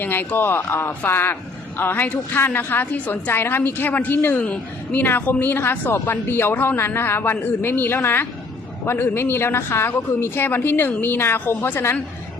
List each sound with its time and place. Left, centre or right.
0.0 s speech: left
4.4 s a woman's voice: centre